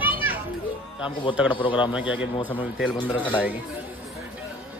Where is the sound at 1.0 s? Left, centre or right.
Centre.